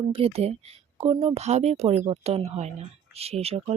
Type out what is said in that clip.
ভেদে কোনোভাবে পরিবর্তন হয় না। সেই সকল।